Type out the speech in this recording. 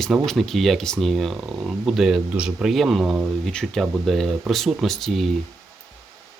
Навушники якісні, буде дуже приємно, відчуття буде присутності.